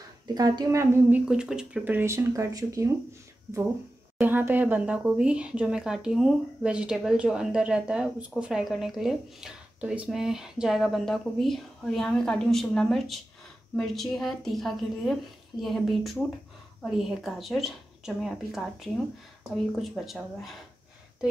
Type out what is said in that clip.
दिखाती हूँ मैं अभी भी कुछ कुछ प्रिपरेशन कर चुकी हूँ। वो यहाँ पे है बंदा गोभी जो मैं काटी हूँ, वेजिटेबल जो अंदर रहता है उसको फ्राई करने के लिए, तो इसमें जाएगा बंदा गोभी। और यहाँ मैं काटी हूँ शिमला मिर्च, मिर्ची है तीखा के लिए, यह है बीट रूट और यह है गाजर जो मैं अभी काट रही हूँ, अभी कुछ बचा हुआ है। तो।